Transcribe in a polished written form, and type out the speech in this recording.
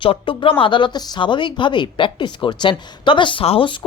চট্টগ্রাম আদালতে স্বাভাবিকভাবেই প্র্যাকটিস করছেন। তবে সাহস।